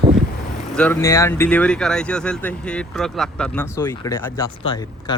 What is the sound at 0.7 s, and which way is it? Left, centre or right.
Speech, centre.